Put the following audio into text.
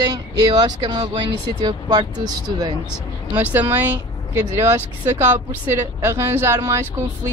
Eu acho que é uma boa iniciativa por parte dos estudantes, mas também, quer dizer, eu acho que isso acaba por ser arranjar mais conflito.